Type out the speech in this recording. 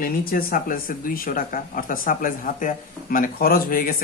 নিচে সাপ্লাইজ 200 টাকা, অর্থাৎ সাপ্লাইজ হাতে মানে খরচ হয়ে গেছে।